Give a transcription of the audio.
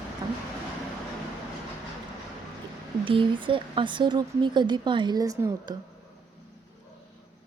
देवीचं असं रूप मी कधी पाहिलंच नव्हतं.